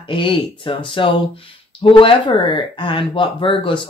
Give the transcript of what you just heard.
8. So whoever and what Virgos